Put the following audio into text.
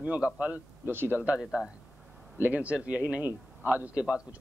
गर्मियों का फल जो शीतलता देता है। लेकिन सिर्फ यही नहीं, आज उसके पास कुछ।